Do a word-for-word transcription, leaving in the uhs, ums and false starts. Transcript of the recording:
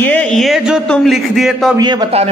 ये ये जो तुम लिख दिए तो अब ये बताने।